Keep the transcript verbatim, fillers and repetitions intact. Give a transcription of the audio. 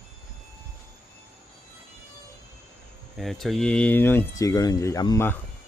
예, 저기는 지금은 이제 얀마.